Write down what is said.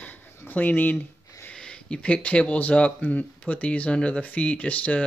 Cleaning, you pick tables up and put these under the feet just to